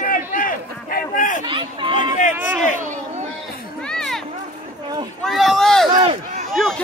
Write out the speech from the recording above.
Hey, Red! Hey, Red! Look at that shit! Where y'all at? You.